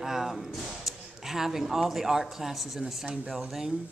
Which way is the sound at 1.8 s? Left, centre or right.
Centre.